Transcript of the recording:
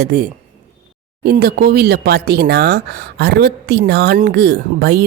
இந்த கோவிலில் பார்த்தீங்கன்னா 64.